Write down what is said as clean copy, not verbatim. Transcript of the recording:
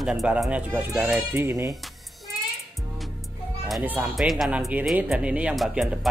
Dan barangnya juga sudah ready ini. Nah, ini samping kanan kiri, dan ini yang bagian depan.